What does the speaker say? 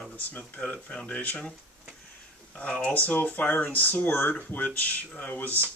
The Smith Pettit Foundation. Also, Fire and Sword, which was